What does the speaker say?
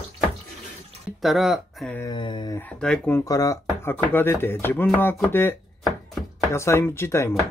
切ったら、大根からアクが出て、自分のアクで野菜自体も